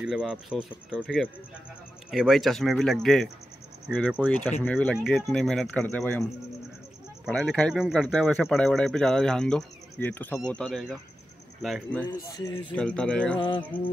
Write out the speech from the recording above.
आप सोच सकते हो, ठीक है। ये भाई चश्मे भी लग गए, ये देखो ये चश्मे भी लग गए। इतनी मेहनत करते हैं भाई हम, पढ़ाई लिखाई भी हम करते हैं। वैसे पढ़ाई वढ़ाई पे ज़्यादा ध्यान दो, ये तो सब होता रहेगा लाइफ में, चलता रहेगा।